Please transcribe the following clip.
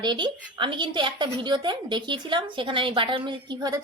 Ready. আমি কিন্তু একটা ভিডিওতে দেখিয়েছিলাম, সেখানে আমি বাটার মিল্ক কীভাবে।